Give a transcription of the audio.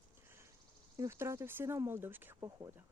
Він втратив сина в молдовських походах.